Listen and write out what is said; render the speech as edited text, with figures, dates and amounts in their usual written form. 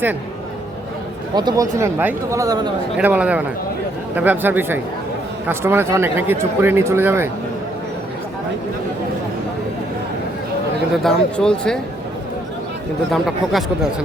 কত বলছিলেন ভাই? বলা যাবে না। এটা বলা যাবে না, এটা ব্যবসার বিষয়। কাস্টমার আছে অনেক, নাকি চুপ করে নিয়ে চলে যাবে? এটা কিন্তু দাম চলছে, কিন্তু দামটা ফোকাস করতে যাচ্ছে।